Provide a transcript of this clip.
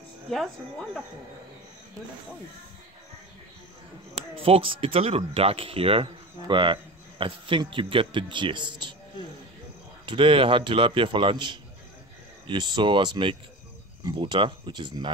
Just wonderful. To the point. Folks, it's a little dark here, but I think you get the gist. Today I had tilapia for lunch. You saw us make mbuta, which is